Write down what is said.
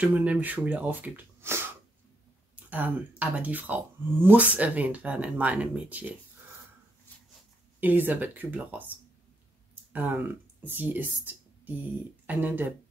Stimme nämlich schon wieder aufgibt. Aber die Frau muss erwähnt werden in meinem Metier. Elisabeth Kübler-Ross. Sie ist eine der